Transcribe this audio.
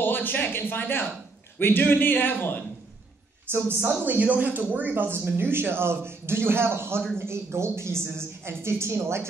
A check and find out. We do indeed have one. So suddenly you don't have to worry about this minutia of, do you have 108 gold pieces and 15 electric